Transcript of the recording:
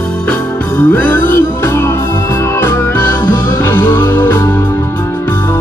Little boy blue.